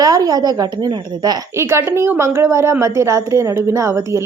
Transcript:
ಪರಾರಿಯಾದ ಘಟನೆ ನಡೆದಿದೆ. ಈ ಘಟನೆಯು ಮಂಗಳವಾರ ಮಧ್ಯರಾತ್ರಿಯ ನಡುವಿನ ಅವಧಿಯಲ್ಲಿ.